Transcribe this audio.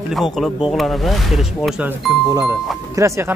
Telefon qilib, bog'lanib, kelishib olishlaringiz mumkin bo'ladi. Kraska.